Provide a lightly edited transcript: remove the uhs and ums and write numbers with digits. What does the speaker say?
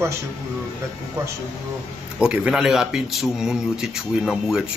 Kwache pou yo, bèt m kwache pou yo. Ok, vin ale rapid sou moun yo te tchwe nan bourèt.